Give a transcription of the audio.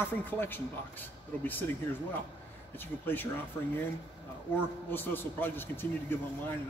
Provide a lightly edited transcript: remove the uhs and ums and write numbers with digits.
Offering collection box that'll be sitting here as well that you can place your offering in, or most of us will probably just continue to give online and